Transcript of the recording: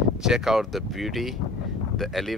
Check out the beauty, the elevation.